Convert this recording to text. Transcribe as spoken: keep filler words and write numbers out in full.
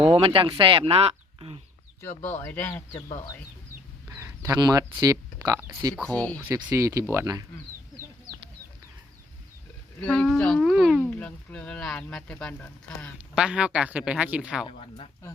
อ้มันจังแซ่บเนาะ จะบ่อยได้จะบ่อย ทั้งหมดสิบก็สิบโคสิบสี่ที่บวชนะ เหลืออีกสองคนเรื่องเกลือหลานมาแต่บ้านดอนคา ป้าเฮากะขึ้นไปหากินข้าว วันนะ